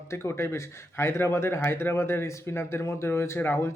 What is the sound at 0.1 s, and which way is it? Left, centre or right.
Speech, left.